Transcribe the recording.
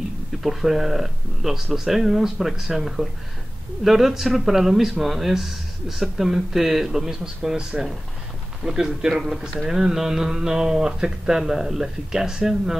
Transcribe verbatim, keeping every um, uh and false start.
y por fuera los, los de arena, vamos para que sea mejor. La verdad sirve para lo mismo, es exactamente lo mismo si pones en bloques de tierra, bloques de arena, no, no, no afecta la, la eficacia, no.